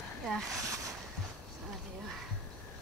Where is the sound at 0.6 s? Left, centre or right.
Right.